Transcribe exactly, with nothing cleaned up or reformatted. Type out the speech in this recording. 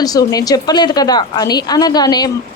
తెలుసు, నేను చెప్పలేదు కదా అని అనగానే.